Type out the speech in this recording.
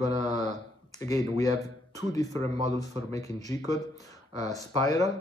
Again, we have two different models for making Gcode, spiral.